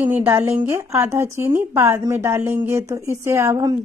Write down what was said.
चीनी डालेंगे, आधा चीनी बाद में डालेंगे। तो इसे अब हम